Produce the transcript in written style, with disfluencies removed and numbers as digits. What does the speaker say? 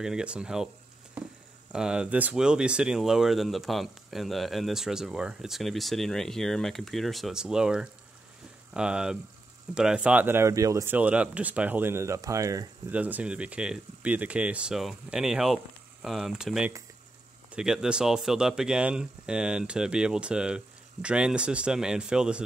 Going to get some help. This will be sitting lower than the pump in this reservoir. It's going to be sitting right here in my computer, so it's lower. But I thought that I would be able to fill it up just by holding it up higher. It doesn't seem to be the case. So any help to get this all filled up again and to be able to drain the system and fill the